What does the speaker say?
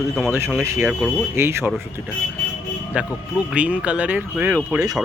তোমাদের সঙ্গে শেয়ার করব এই সরস্বতীটা। দেখো পুরো গ্রিন কালারের হয়ে ওপরে।